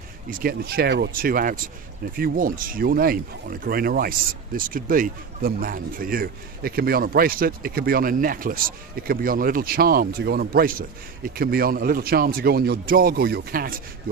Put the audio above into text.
He's getting a chair or two out, and if you want your name on a grain of rice, this could be the man for you. It can be on a bracelet, it can be on a necklace, it can be on a little charm to go on a bracelet, it can be on a little charm to go on your dog or your cat, your